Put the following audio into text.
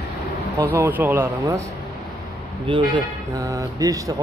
Qozon o'choqlarimiz bu yerda 5 ta.